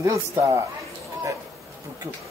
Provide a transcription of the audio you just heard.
Ele está. Porque